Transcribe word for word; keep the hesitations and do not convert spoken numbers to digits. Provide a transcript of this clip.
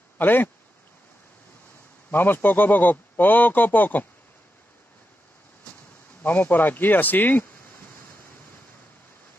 ¿Vale? Vamos poco a poco, poco a poco. Vamos por aquí, así.